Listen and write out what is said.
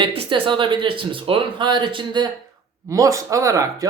Lepistes alabilirsiniz. Onun haricinde mos alarak.